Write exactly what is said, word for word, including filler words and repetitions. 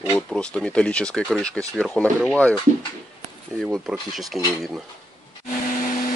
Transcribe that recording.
Вот просто металлической крышкой сверху накрываю. И вот практически не видно.